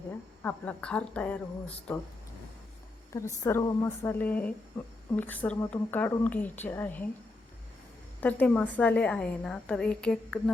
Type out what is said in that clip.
आपला खार तयार होत असतो. तर सर्व मसाले मिक्सरमधून काढून घ्यायचे आहे. तर ते मसाले आहे ना, तर एक एक.